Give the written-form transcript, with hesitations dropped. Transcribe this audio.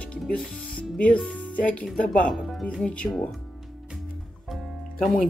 Без всяких добавок, без ничего. Кому